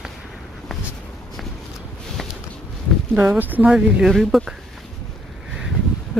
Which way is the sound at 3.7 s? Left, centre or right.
Centre.